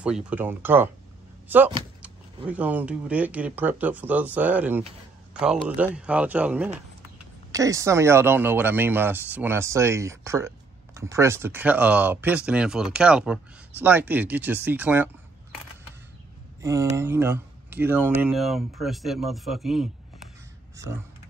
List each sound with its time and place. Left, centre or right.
0.0 s a man's voice: centre
16.6 s speech: centre